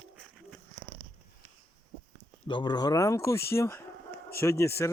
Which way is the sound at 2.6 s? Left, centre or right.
Left.